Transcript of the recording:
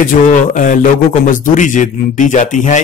जो लोगों को मजदूरी दी जाती है।